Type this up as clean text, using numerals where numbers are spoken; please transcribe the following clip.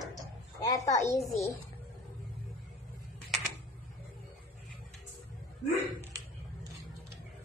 Ito, easy.